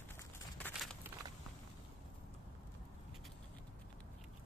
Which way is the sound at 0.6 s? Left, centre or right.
Centre.